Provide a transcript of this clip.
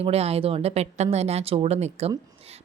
കൂടെ ആയതുകൊണ്ട് പെട്ടെന്ന് തന്നെ ആ ചൂട് നിൽക്കും.